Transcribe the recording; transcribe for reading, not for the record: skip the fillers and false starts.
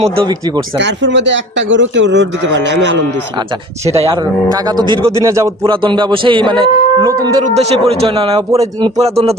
মধ্যেও বিক্রি করছেন। কারফুর মধ্যে একটা গরু কেউ রোড দিতে পারে না, আমি আনন্দ দিয়েছি। আচ্ছা সেটাই। আর কাকা তো দীর্ঘদিনের যাবত পুরাতন ব্যবসায়ী, মানে নতুনদের উদ্দেশ্যে পরিচয় না, না পুরাতন।